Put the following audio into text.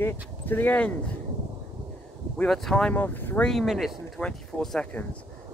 It to the end with a time of 3 minutes and 24 seconds.